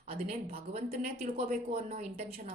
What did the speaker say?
ಅದನ್ನೇನು ಭಗವಂತನೇ ತಿಳ್ಕೋಬೇಕು ಅನ್ನೋ ಇಂಟೆನ್ಷನ್.